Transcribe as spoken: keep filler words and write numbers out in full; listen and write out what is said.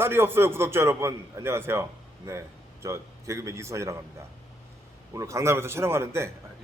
쌀이 없어요, 구독자 여러분. 안녕하세요. 네, 저 개그맨 이수환이라고 합니다. 오늘 강남에서 촬영하는데.